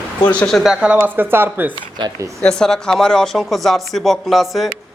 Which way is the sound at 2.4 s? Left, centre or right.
Centre.